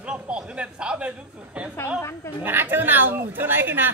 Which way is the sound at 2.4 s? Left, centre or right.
Right.